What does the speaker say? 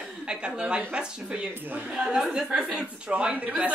I got the right question for you. Yeah, that was perfect. Drawing the question.